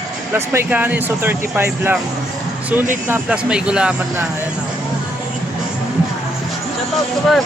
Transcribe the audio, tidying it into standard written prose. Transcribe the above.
Plus may kanin, so 35 lang. Sulit na plus may gulaman na. Ayan o. Shout out ko ba?